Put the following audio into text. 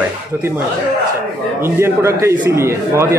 ज्योतिर्मय। Indian product है इसीलिए बहुत ही।